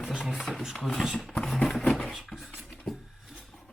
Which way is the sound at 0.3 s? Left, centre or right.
Centre.